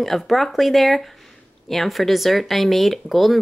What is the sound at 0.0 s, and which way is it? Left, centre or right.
Speech, centre.